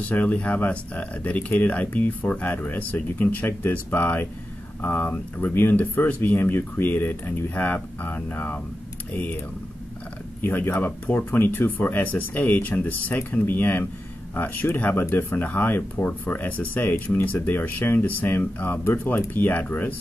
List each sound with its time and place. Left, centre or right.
0.0 s speech: left
10.4 s speech: left